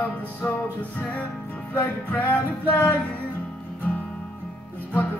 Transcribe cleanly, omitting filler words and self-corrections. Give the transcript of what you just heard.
The soldiers sent, the flag you're proudly flying is what the